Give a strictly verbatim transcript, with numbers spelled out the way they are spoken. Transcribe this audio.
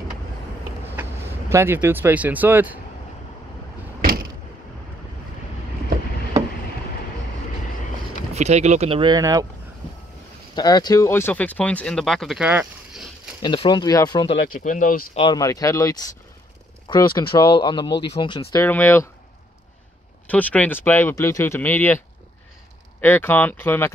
Plenty of boot space inside. If we take a look in the rear now, there are two ISOFIX points in the back of the car. In the front we have front electric windows, automatic headlights, cruise control on the multifunction steering wheel, touchscreen display with Bluetooth and media, aircon, climate.